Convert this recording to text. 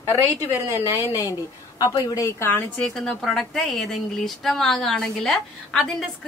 Rate വരുന്നത് 990. അപ്പൊ ഇവിടെ ഈ കാണിച്ചേക്കുന്ന പ്രൊഡക്റ്റ് ഏതെങ്കിലും ഇഷ്ടമാകുകയാണെങ്കിൽ അതിന്റെ